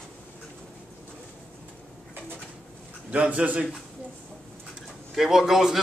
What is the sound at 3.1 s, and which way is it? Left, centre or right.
Speech, right.